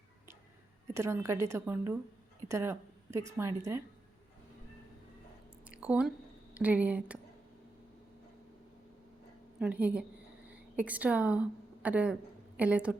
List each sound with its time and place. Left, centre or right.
0.9 s a woman's voice: centre
5.6 s a sound: centre
9.6 s a woman's voice: centre